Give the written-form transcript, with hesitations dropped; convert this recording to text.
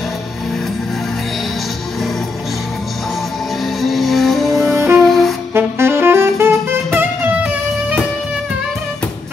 (no speech)